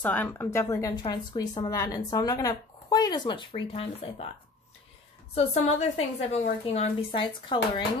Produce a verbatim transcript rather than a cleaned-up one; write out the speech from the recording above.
So I'm, I'm definitely gonna try and squeeze some of that in. So I'm not gonna have quite as much free time as I thought. So some other things I've been working on besides coloring.